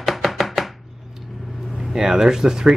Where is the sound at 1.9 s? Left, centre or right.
Centre.